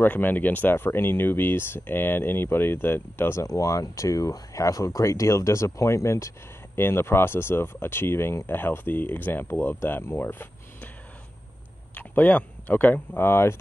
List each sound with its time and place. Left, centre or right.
0.0 s speech: left
3.4 s speech: left
11.9 s speech: left